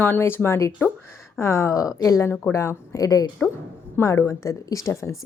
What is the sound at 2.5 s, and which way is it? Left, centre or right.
Speech, left.